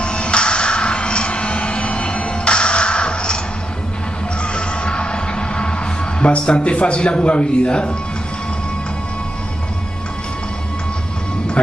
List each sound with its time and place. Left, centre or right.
0.0 s music: left
4.4 s music: left
11.6 s speech: left